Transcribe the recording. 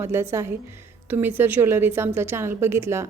मधलंच आहे. तुम्ही जर ज्वेलरीचा आमचा चॅनल बघितला.